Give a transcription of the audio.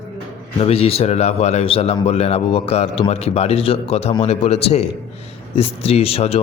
নবীজি সাল্লাল্লাহু আলাইহি ওয়াসাল্লাম বললেন, আবু বকর, তোমার কি বাড়ির কথা মনে পড়েছে? স্ত্রী স্বজন।